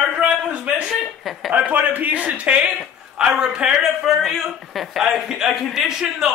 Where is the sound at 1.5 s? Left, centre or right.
Right; by 3.7 s centre.